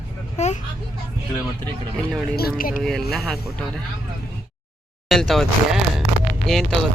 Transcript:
ಈ ಕಡೆ ಮಾಡ್ತೀರಿ, ಈ ಕಡೆ. ಇಲ್ಲಿ ನೋಡಿ, ನಮ್ಮದು ಎಲ್ಲ ಹಾಕ್ಬಿಟ್ಟವ್ರೆ. ಎಲ್ಲಿ ತಗೋತೀಯಾ? ಏನು ತಗೋತೀಯ?